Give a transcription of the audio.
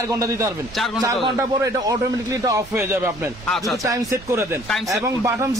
ঘন্টা দিতে পারবেন। 4 ঘন্টা। 4 ঘন্টা পরে এটা অটোমেটিকলি এটা অফ হয়ে যাবে আপনার, টাইম সেট করে দেন। এবং বাটন।